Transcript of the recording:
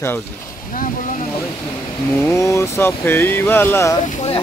ଇଚ୍ଛା ହଉଛି। ମୁଁ ସଫେଇ ବାଲା।